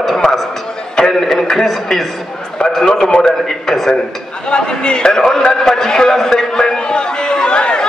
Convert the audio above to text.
Must, can increase fees, but not more than 8%. And on that particular statement,